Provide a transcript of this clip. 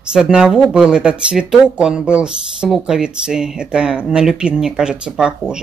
С одного был этот цветок, он был с луковицей, это на люпин, мне кажется, похоже.